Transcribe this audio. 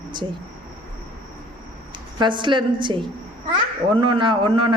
செய். ஃபஸ்ட்ல இருந்து செய். ஒன்று ஒன்றா ஒன்று ஒன்றா.